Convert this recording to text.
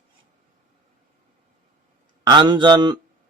আনজন।